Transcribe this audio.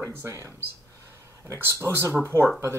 Exams. An explosive report by the